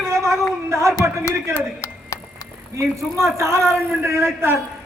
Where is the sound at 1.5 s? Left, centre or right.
Left.